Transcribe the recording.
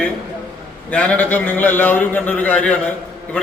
ഞാനടക്കം നിങ്ങളെല്ലാവരും കണ്ടൊരു കാര്യമാണ്. ഇവിടെ.